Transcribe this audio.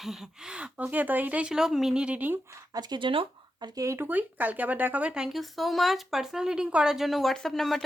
ওকে, তো এইটাই ছিল মিনি রিডিং আজকের জন্য। আজকে এইটুকুই, কালকে আবার দেখাবে। Thank you so much. Personal reading করার জন্য হোয়াটসঅ্যাপ নাম্বারটা।